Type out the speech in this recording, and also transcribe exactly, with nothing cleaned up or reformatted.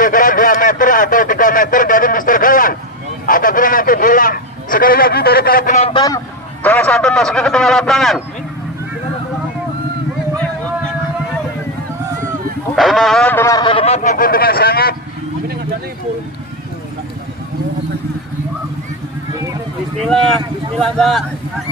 Kira-kira dua meter atau tiga meter dari Mister Gawang. Apabila nanti bola sekali lagi dari para penonton jangan sampai masuk ke tengah lapangan. Kami mohon dengan hormat maupun dengan sangat. Bismillah, bismillah Mbak.